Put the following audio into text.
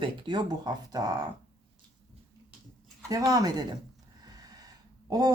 Bekliyor bu hafta. Devam edelim.